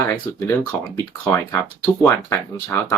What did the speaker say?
ที่สุดในเรื่องของ Bitcoin ครับ ทุกวัน8โมงเช้าตาม